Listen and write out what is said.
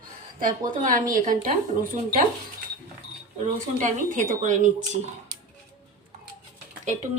তাই প্রথমে আমি এখানটা রসুনটা আমি থেতো করে নিচ্ছি। একটু।